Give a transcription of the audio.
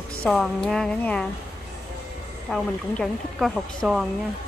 Xoàn nha cả nhà. Đâu mình cũng vẫn thích coi hột xoàn nha.